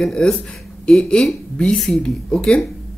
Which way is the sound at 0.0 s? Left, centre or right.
Centre.